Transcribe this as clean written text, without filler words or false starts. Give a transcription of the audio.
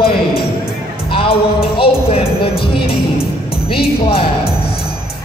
Our open bikini B class.